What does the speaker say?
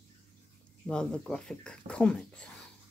Rather graphic comics.